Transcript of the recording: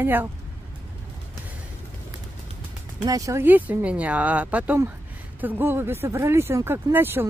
Начал есть у меня, а потом тут голуби собрались, он как начал.